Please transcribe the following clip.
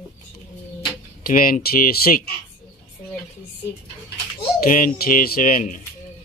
26. 26. 27.